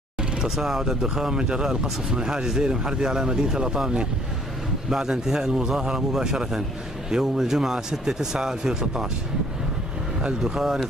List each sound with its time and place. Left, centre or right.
0.2 s speech: centre
10.4 s speech: centre